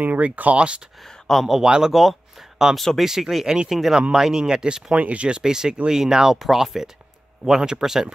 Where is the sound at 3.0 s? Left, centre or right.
Centre.